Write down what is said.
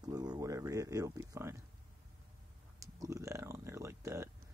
glue or whatever. It'll be fine. Glue that on there like that.